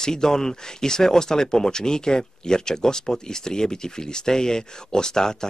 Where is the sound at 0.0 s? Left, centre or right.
Left.